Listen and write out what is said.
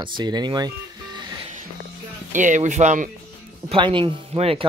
See it anyway. Yeah, with painting, when it comes